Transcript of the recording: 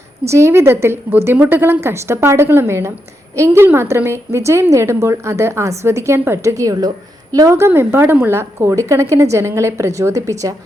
ജീവിതത്തിൽ ബുദ്ധിമുട്ടുകളും കഷ്ടപ്പാടുകളും വേണം, എങ്കിൽ മാത്രമേ വിജയം നേടുമ്പോൾ അത് ആസ്വദിക്കാൻ പറ്റുകയുള്ളൂ. ലോകമെമ്പാടുമുള്ള കോടിക്കണക്കിന് ജനങ്ങളെ പ്രചോദിപ്പിച്ച.